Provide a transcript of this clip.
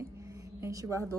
A gente guardou.